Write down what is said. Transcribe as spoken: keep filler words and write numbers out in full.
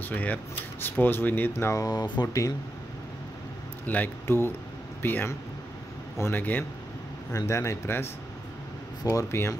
So here suppose we need now fourteen, like two P M on again, and then I press four P M.